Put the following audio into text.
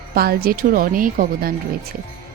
পাল জেঠুর অনেক অবদান রয়েছে।